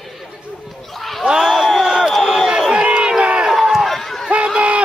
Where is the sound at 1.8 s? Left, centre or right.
Centre.